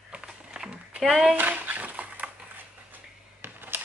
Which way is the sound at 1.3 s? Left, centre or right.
Right.